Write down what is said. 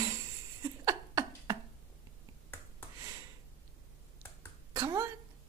Come on.